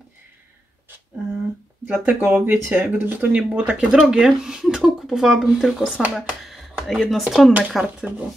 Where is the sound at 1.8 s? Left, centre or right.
Right; by 7.9 s centre.